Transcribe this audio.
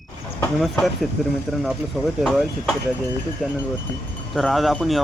नमस्कार शेतकरी मित्रांनो, आपलं स्वागत आहे रॉयल शेतकरी राजा यूट्यूब चॅनलवरती. तर आज आपण.